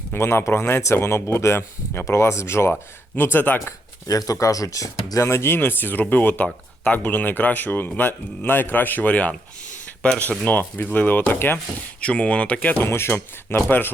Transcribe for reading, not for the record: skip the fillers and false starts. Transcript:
Вона прогнеться, воно буде пролазить бджола. Ну, це так, як то кажуть, для надійності зробив отак. Так буде найкращий варіант. Перше дно відлили отаке. Чому воно таке? Тому що на першу